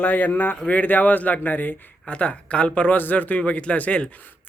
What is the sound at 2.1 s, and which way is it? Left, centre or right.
Speech, left.